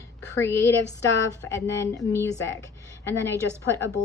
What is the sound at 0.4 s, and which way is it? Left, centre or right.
A woman's voice, centre.